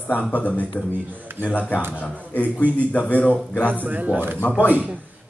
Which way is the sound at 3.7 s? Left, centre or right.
Right.